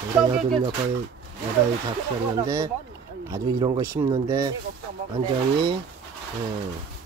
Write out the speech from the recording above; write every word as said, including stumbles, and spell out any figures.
여든 거의 여덟 다 피었는데 아주 이런 거 심는데 완전히 예.